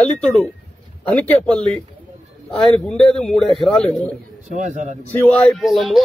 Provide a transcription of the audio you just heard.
దళితుడు అనికేపల్లి, ఆయనకు ఉండేది 3 ఎకరాలు శివాయి పొలంలో.